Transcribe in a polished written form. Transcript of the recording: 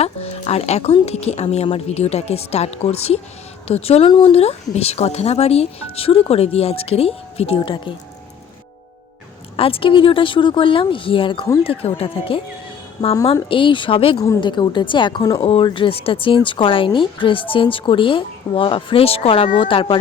আর এখন থেকে আমি আমার ভিডিওটাকে স্টার্ট করছি। তো চলুন বন্ধুরা, বেশি কথা না বাড়িয়ে শুরু করে দিই আজকের এই ভিডিওটাকে। আজকে ভিডিওটা শুরু করলাম হিয়ার ঘুম থেকে ওঠা থেকে। মাম্মাম এই সবে ঘুম থেকে উঠেছে, এখন ওর ড্রেসটা চেঞ্জ করায়নি। ড্রেস চেঞ্জ করিয়ে ফ্রেশ করাবো, তারপরে।